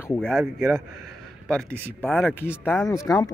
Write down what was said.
Jugar, que quiera participar, aquí están los campos.